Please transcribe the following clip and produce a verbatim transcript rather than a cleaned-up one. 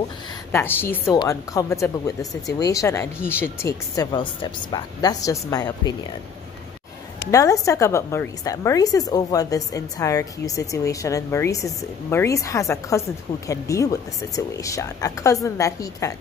That she's so uncomfortable with the situation and he should take several steps back. That's just my opinion. Now let's talk about Maurice. That Maurice is over this entire Q situation, and Maurice is Maurice has a cousin who can deal with the situation, a cousin that he can't.